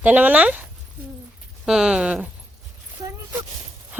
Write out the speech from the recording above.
তাই না মানা? হুম।